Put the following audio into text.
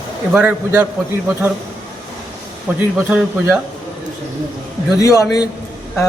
এবারের পূজার 25 বছরের পূজা। যদিও আমি